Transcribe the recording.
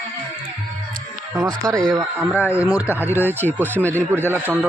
নমস্কার, আমরা এই মুহূর্তে হাজির হয়েছি পশ্চিম মেদিনীপুর জেলার চন্দ্র।